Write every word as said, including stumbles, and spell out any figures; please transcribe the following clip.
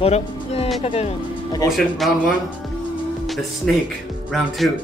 Photo. Yeah, okay. Ocean, round one. The snake, round two.